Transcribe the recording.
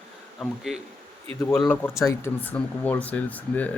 നമുക്ക് ഇതുപോലുള്ള കുറച്ച് ഐറ്റംസ് നമുക്ക് ഹോൾസെയിൽസിന്റെ.